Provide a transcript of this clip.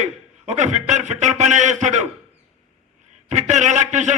ఒక fitter fitter పనే చేస్తాడు, ఫిట్టర్ ఎలక్ట్రీషియన్.